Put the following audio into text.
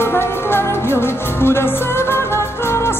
Y claro, pura se va la cara.